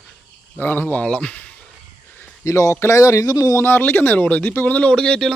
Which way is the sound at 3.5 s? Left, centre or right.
Left.